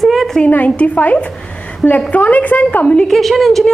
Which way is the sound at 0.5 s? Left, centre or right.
Left.